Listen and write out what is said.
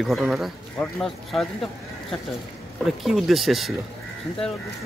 ঘটনাটা? ঘটনা 3:30 4টা। ওরা কি উদ্দেশ্যে এসেছিল? ছিনতাইয়ের উদ্দেশ্যে।